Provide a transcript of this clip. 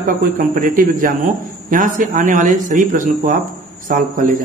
आपका कोई competitive exam हो, यहाँ से आने वाले सभी प्रश्न को आप सॉल्व कर ले जाएं।